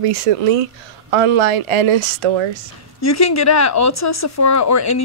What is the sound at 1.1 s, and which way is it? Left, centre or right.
Speech, right.